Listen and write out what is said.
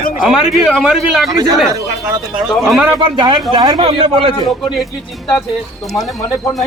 અમારી બી લાગણી છે ને, અમારા પર જાહેરમાં અમને બોલે છે. લોકોની એટલી ચિંતા છે તો મને ફોન.